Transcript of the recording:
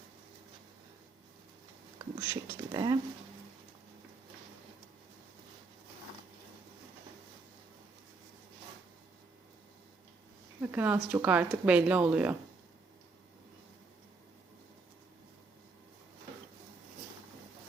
Bakın bu şekilde. Bakın az çok artık belli oluyor.